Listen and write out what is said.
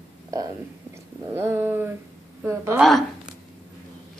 Malone, blah, blah.